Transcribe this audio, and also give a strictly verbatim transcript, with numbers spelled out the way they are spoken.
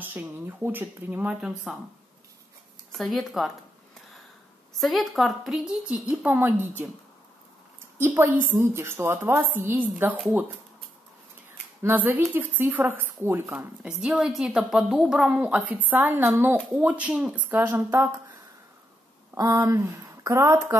Не хочет принимать он сам. Совет карт. Совет карт: придите и помогите. И поясните, что от вас есть доход. Назовите в цифрах сколько. Сделайте это по-доброму, официально, но очень, скажем так, кратко.